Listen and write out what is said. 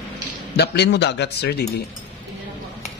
Daplin mo dagat, sir, dili.